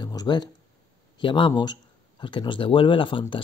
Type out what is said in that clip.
Ver, y amamos al que nos devuelve la fantasía.